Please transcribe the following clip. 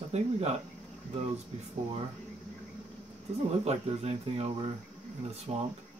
I think we got those before. Doesn't look like there's anything over in the swamp.